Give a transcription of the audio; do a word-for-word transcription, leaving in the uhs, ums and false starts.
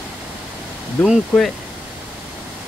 Dunque.